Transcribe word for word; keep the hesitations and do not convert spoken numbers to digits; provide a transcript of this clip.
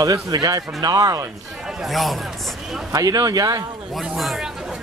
Oh, this is the guy from New Orleans. New Orleans. How you doing, guy? One word.